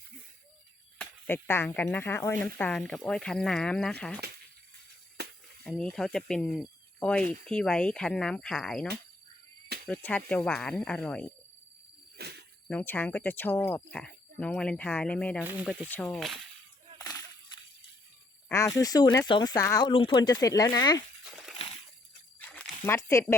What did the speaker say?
แตกต่างกันนะคะ อ้อยน้ำตาลกับอ้อยคั้นน้ำนะคะ อันนี้เขาจะเป็นอ้อยที่ไว้คั้นน้ำขายเนาะ รสชาติจะหวานอร่อย น้องช้างก็จะชอบค่ะ น้องวาเลนไทน์และแม่ดาวรุ่งก็จะชอบ อ้าวสู้ๆนะสองสาว ลุงพลจะเสร็จแล้วนะ มัดเสร็จ